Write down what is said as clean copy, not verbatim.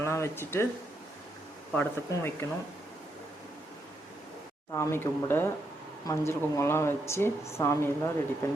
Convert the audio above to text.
வச்சுட்டு படத்துக்கும் வைக்கணும். சாமி கும்பிட மஞ்சள் குங்குமம்லாம் வச்சு சாமியெல்லாம் ரெடி பண்ணி.